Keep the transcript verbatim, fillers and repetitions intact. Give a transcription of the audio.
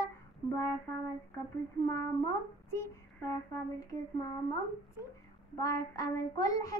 بعرف اعمل كب كيك مع مامتي، بعرف اعمل كيك مع مامتي، بعرف اعمل كل حاجة.